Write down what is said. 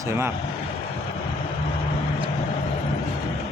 สวยมาก